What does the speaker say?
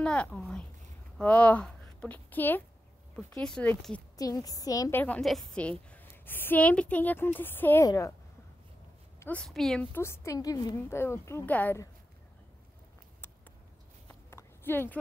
Ai. Oh, por quê? Porque isso daqui tem que sempre acontecer. Sempre tem que acontecer. Os pintos têm que vir para outro lugar. Gente,